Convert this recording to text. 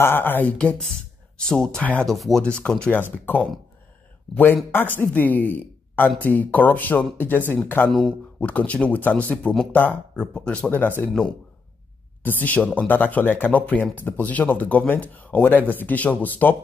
I get so tired of what this country has become. When asked if the anti-corruption agency in Kano would continue with Sanusi, Mukhtar responded and said no. Decision on that, actually, I cannot preempt the position of the government on whether investigation will stop.